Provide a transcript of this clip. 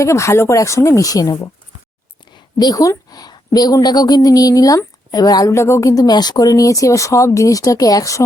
ভালো করে একসঙ্গে মিশিয়ে নেব। দেখুন বেগুনটাকেও কিন্তু নিয়ে নিলাম, এবার আলুটাকেও কিন্তু ম্যাশ করে নিয়েছি। এবার সব জিনিসটাকে একসঙ্গে।